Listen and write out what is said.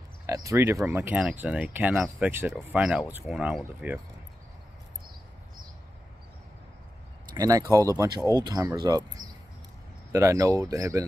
At 3 different mechanics, and they cannot fix it or find out what's going on with the vehicle. And I called a bunch of old timers up that I know that have been